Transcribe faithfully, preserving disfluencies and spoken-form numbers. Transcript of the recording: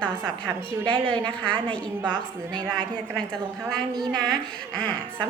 ต่อสอบถามคิวได้เลยนะคะใน inbox หรือใน ไลน์ที่กำลังจะลงข้างล่างนี้นะอ่าสำ